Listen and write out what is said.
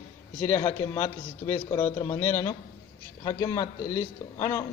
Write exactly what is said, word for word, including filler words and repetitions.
Y sería jaque mate si estuviera escorado de otra manera, ¿no? Jaque mate, listo. Ah, no.